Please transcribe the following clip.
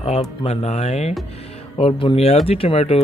आप बनाएं और बुनियादी टमाटो।